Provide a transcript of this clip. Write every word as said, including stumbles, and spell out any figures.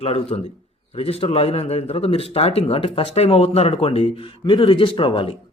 ఇట్లా అడుగుతుంది. Register login అయిన తర్వాత మీరు స్టార్టింగ్ అంటే ఫస్ట్ టైం అవుతున్నారు అనుకోండి, మీరు రిజిస్టర్ అవ్వాలి.